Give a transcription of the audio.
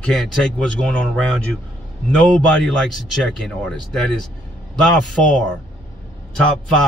Can't take what's going on around you. Nobody likes a check-in artist. That is by far top 5.